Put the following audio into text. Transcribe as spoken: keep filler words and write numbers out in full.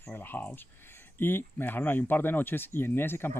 relajados. Y me dejaron ahí un par de noches y en ese campamento